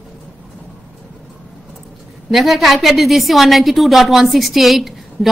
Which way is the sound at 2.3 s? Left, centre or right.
Centre.